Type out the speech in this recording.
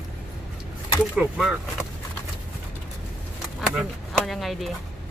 กุ้งกรุบมาก อ่ะคุณเอายังไงดี